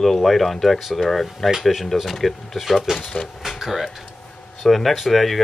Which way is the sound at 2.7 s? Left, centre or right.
Centre.